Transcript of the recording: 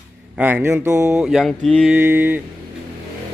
Nah, ini untuk yang di